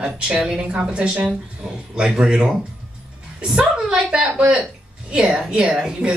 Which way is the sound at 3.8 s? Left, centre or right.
Centre.